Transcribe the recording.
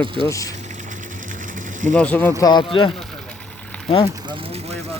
Yapıyoruz. Bundan sonra tatile. Ha? Ben bunun boyu.